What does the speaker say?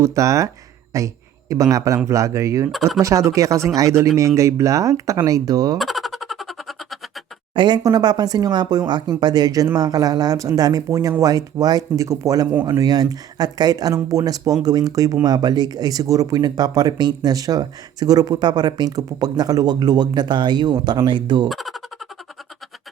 Puta. Ay, iba nga palang vlogger yun. Ot masyado kaya kasing idol i Menggay Vlog, takanay do. Ayan, kung napapansin nyo nga po yung aking pader dyan, mga kalalabs, ang dami po niyang white-white, hindi ko po alam kung ano yan. At kahit anong punas po ang gawin ko ay bumabalik, ay siguro po yung nagpaparepaint na siya. Siguro po ipaparepaint ko po pag nakaluwag-luwag na tayo, takanay do.